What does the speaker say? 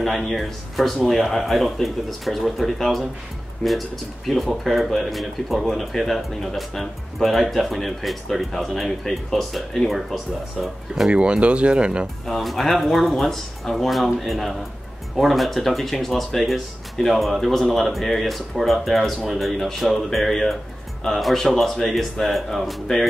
9 years. Personally, I don't think that this pair is worth 30,000. I mean, it's a beautiful pair, but I mean, if people are willing to pay that, you know, that's them. But I definitely didn't pay 30,000. I didn't pay close to anywhere close to that. So, have you worn those yet or no? I have worn them once. I've worn them at the Dunk Exchange Las Vegas. You know, there wasn't a lot of Bay Area support out there. I just wanted to, you know, show the Bay Area, or show Las Vegas that the Bay Area